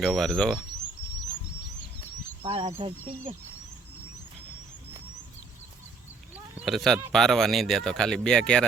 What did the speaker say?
ગવાર જો. પાળા ધડ થઈ ગયા. વરસાદ પારવા નહીં દેતો, ખાલી બે કેરા.